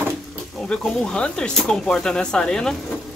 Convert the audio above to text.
Vamos ver como o Hunter se comporta nessa arena.